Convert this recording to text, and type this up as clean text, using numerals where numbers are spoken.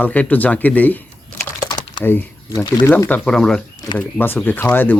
হালকা একটু জাঁকি দেই, এই জাঁকি দিলাম, তারপর আমরা এটা বাছুরকে খাওয়াই দেবো।